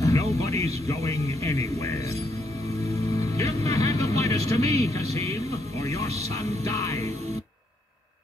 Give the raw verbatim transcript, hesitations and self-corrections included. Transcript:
Nobody's going anywhere. Give the Hand of Midas to me, Cassim, or your son dies.